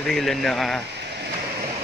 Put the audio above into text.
لأن.